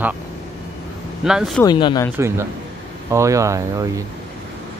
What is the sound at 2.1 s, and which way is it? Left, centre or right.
Speech, centre.